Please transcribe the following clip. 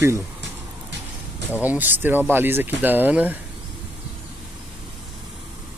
Então vamos ter uma baliza aqui da Ana.